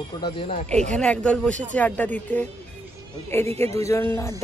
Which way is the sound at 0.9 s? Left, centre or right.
Centre.